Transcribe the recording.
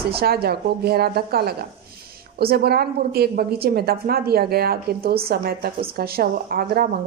से शाहजहां को गहरा धक्का लगा। उसे बुरहानपुर के एक बगीचे में दफना दिया गया, किंतु उस समय तक उसका शव आगरा मंगवा।